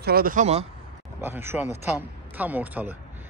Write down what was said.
Ortaladık ama bakın şu anda tam ortalı.